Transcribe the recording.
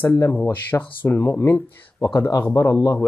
وسلم هو الشخص المؤمن، وقد أخبر الله.